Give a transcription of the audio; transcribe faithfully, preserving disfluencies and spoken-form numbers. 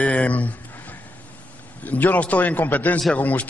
Eh, yo no estoy en competencia con usted.